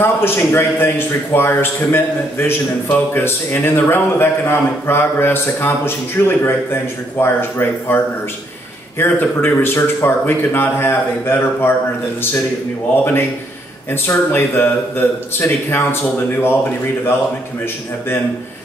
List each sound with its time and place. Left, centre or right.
0.0 s a man's voice: left
14.0 s a man's voice: left